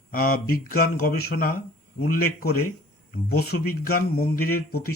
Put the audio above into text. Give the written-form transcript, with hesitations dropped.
বিজ্ঞান গবেষণা উল্লেখ করে বসু বিজ্ঞান মন্দিরের।